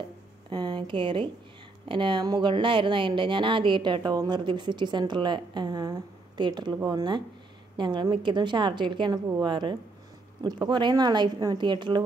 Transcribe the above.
കയറി. പിന്നെ മുകളിലായിരുന്നു അതിന്റെ. ഞാൻ ആദ്യമായിട്ടാണ് കേട്ടോ മിർദിഫ് സിറ്റി സെൻറ്ററിലെ തിയേറ്ററിൽ പോകുന്നത്. ഞങ്ങൾ മിക്കതും ഷാർജയിലേക്കാണ് പോവാറ്. ഇപ്പോൾ കുറേ നാളായി തിയേറ്ററിൽ.